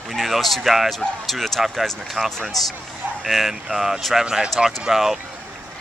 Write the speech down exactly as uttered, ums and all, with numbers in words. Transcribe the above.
We knew those two guys were two of the top guys in the conference, and uh, Trav and I had talked about.